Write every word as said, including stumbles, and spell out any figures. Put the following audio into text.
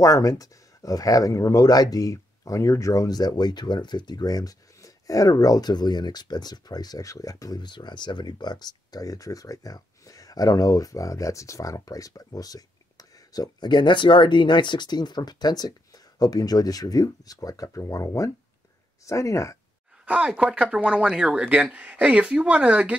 Requirement of having remote I D on your drones that weigh two hundred fifty grams at a relatively inexpensive price. Actually, I believe it's around seventy bucks, to tell you the truth right now. I don't know if uh, that's its final price, but we'll see. So again, that's the R D nine sixteen from Potensic. Hope you enjoyed this review. This is Quadcopter one oh one, signing out. Hi, Quadcopter one oh one here again. Hey, if you wanna get